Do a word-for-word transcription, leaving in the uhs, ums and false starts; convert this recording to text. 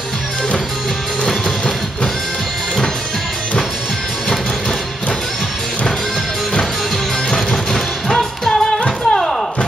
¡Anda la anda!